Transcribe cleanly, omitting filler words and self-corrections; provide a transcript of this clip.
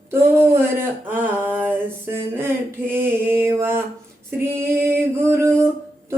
तोवर आसन ठेवा. श्री गुरु.